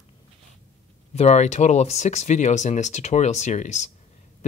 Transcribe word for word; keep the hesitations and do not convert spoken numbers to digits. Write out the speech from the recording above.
There are a total of six videos in this tutorial series.